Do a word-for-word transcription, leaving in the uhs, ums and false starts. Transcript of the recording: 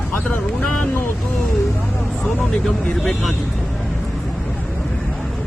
ಅದರ ಋಣ ಅನ್ನೋದು ಸೋನು ನಿಗಮ್ಗೆ ಇರಬೇಕಾಗಿತ್ತು.